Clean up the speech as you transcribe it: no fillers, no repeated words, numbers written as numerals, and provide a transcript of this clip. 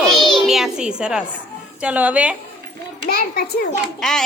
82. સરસ. ચલો, હવે બેન, પછી. આ.